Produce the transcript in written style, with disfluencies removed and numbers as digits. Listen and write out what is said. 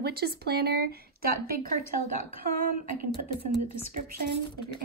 Witchesplanner.bigcartel.com. I can put this in the description if you're